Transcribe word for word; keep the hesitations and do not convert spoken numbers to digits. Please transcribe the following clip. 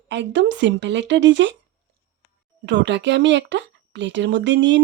একদম সিম্পল একটা ডিজাইন। ডোটাকে আমি একটা প্লেটের মধ্যে নিয়ে।